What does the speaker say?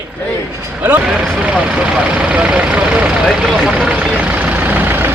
రైతుల.